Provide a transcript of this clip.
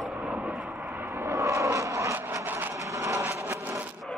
(no speech)